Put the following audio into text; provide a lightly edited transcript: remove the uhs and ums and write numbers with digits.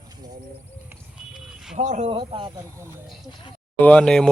এই।